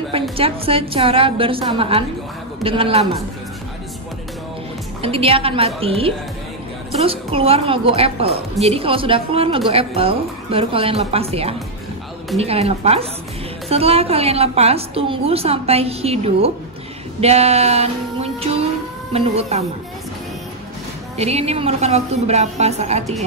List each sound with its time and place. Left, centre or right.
0.4 s a woman's voice: centre
5.0 s a woman's voice: centre
17.2 s music: centre
19.1 s a woman's voice: centre
21.2 s a woman's voice: centre